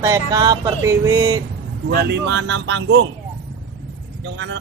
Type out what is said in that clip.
TK Pertiwi 256 Panggung. Yang anak.